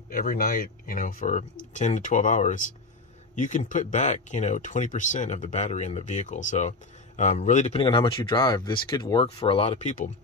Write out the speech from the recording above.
every night, you know, for 10 to 12 hours, you can put back, you know, 20% of the battery in the vehicle. So really, depending on how much you drive, this could work for a lot of people.